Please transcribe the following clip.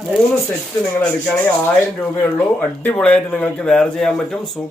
മൂന്ന് സെറ്റ് നിങ്ങൾ എടുക്കുകയാണെങ്കിൽ 1000 രൂപയുള്ളൂ. അടിപൊളിയായിട്ട് നിങ്ങൾക്ക് വെയർ ചെയ്യാൻ പറ്റും.